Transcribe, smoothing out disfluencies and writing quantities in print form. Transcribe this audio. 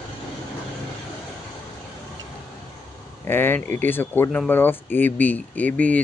And it is a code number of AB. AB.